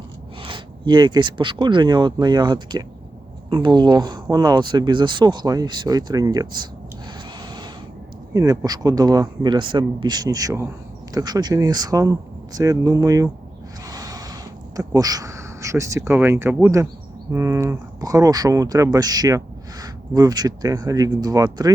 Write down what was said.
Є якесь пошкодження от на ягодки було. Вона от собі засохла і все, і трендець. І не пошкодила біля себе більш нічого. Так що Чингісхан, це, я думаю, також щось цікавеньке буде. По-хорошому треба ще вивчити рік, два, три.